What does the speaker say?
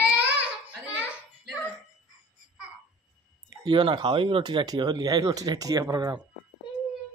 यो ना खाओ, ये रोटी राटी हो लिया, रोटी राटी का प्रोग्राम।